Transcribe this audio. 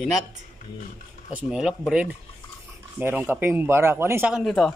Peanut. Tapos may loaf bread. Merong kapeng barako. Ano yung sa akin dito?